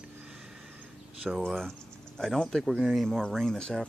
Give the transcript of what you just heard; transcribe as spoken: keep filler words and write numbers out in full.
So uh, I don't think we're gonna get any more rain this afternoon.